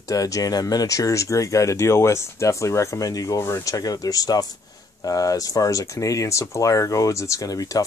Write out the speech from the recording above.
J&M Miniatures, great guy to deal with. Definitely recommend you go over and check out their stuff. As far as a Canadian supplier goes, it's going to be tough.